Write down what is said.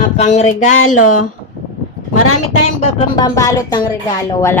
Pangregalo. Marami tayong pambabalot ng regalo. Wala.